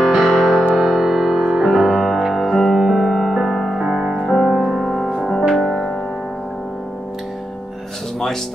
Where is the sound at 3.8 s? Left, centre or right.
Centre.